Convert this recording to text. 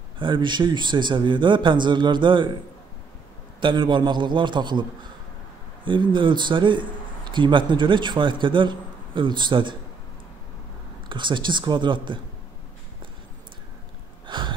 Hər bir şey yüksək səviyyədə, pəncərələrdə dəmir barmaqlıqlar taxılıb. Evin də ölçüləri qiymətinə görə kifayət qədər ölçüdədir. 48 kvadratdır.